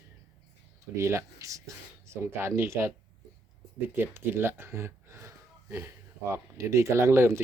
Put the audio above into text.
พอดีละ สงกรานต์นี่ก็ได้เก็บกินละ ออก เดี๋ยวนี้กำลังเริ่มจะ